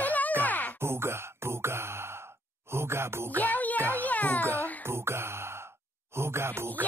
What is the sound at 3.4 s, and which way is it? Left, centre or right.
Music, left.